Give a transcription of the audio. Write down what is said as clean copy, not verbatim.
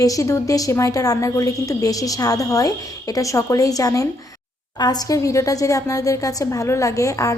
বেশি দুধ দিয়ে সেমাইটা রান্না করলে কিন্তু বেশি স্বাদ হয়, এটা সকলেই জানেন। আজকের ভিডিওটা যদি আপনাদের কাছে ভালো লাগে আর